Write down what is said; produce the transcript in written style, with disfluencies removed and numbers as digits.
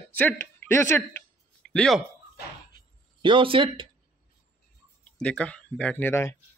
Sit Leo, sit Leo, Leo sit. देखा बैठने रहा है।